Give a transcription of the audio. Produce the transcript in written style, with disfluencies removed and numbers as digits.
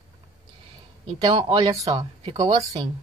Então, olha só, ficou assim.